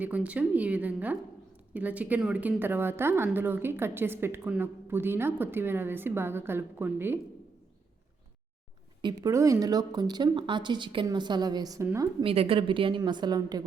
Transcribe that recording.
కొంచెం ఈ విధంగా ఇలా చికెన్ ఉడికిన తర్వాత అందులోకి కట్ చేసి పెట్టుకున్న పుదీనా, కొత్తిమీర వేసి బాగా కలుపుకోండి. ఇప్పుడు ఇందులో కొంచెం ఆచి చికెన్ మసాలా వేస్తున్నా. మీ దగ్గర బిర్యానీ మసాలా ఉంటే.